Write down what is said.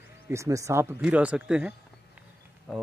इसमें सांप भी रह सकते हैं।